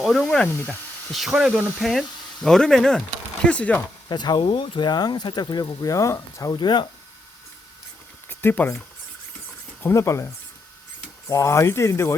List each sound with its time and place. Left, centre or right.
0.0 s speech: centre
3.4 s chopping: centre
4.1 s speech: left
5.9 s speech: left
6.5 s speech: left
8.3 s a sound: left
9.8 s speech: left
11.3 s speech: left